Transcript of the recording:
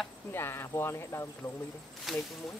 នេះអាវល្លិនេះដើមដំឡូងមីនេះមេឃមួយ។